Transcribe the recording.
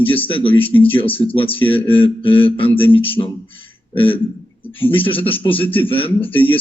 20, jeśli idzie o sytuację pandemiczną. Myślę, że też pozytywem jest